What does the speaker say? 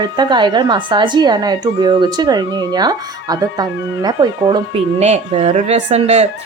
പഴുത്ത കായ്കൾ മസാജ് ചെയ്യാനായിട്ട് ഉപയോഗിച്ച് കഴിഞ്ഞ് കഴിഞ്ഞാൽ അത് തന്നെ പോയിക്കോളും. പിന്നെ വേറൊരു രസമുണ്ട്.